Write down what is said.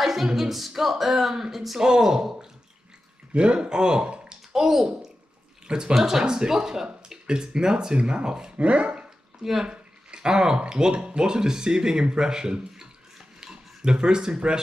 I think it's got, it's a Oh! Yeah? Oh! Oh! It's That's like fantastic. Butter. It melts in mouth. Yeah? Yeah. Oh, what a deceiving impression. The first impression.